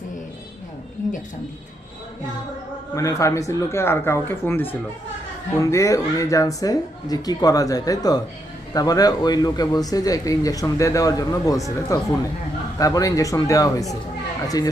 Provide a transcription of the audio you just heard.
Injection দিতে। মানে ফার্মেসির লোকে আর কাউকে ফোন দিছিল, ফোন দিয়ে উনি জানছে যে কি করা যায়, তাই তো? তারপরে ওই লোকে বলছে যে একটা ইঞ্জেকশন দিয়ে দেওয়ার জন্য বলছে, তাই তো, ফোনে? হ্যাঁ। তারপরে ইঞ্জেকশন দেওয়া হয়েছে। আচ্ছা।